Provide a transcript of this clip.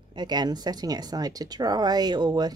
Again, setting it aside to dry or working.